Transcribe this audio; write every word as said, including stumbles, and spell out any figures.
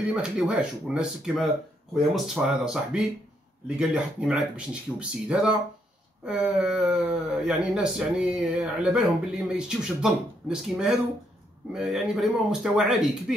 ما نخليوهاش. والناس كيما خويا مصطفى هذا صاحبي اللي قال لي حطني معاك باش نشكيو بالسيد هذا، آه يعني الناس يعني على بالهم باللي ما يشتيوش الظلم. الناس كيما هذو يعني vraiment مستوى عالي كبير.